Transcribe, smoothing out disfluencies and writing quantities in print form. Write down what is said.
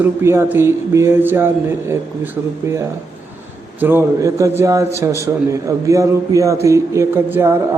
રૂપિયાથી 2021 રૂપિયા. ધ્રોલ 1611 રૂપિયાથી 1000.